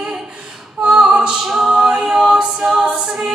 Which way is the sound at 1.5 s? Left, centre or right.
Centre.